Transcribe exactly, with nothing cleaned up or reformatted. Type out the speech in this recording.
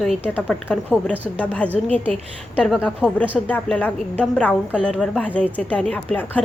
इथे आता पटकन खोबरंसुद्धा भाजून घेते. तर बघा, खोबरंसुद्धा आपल्याला एकदम ब्राऊन कलरवर भाजायचे, त्याने आपल्या खरं.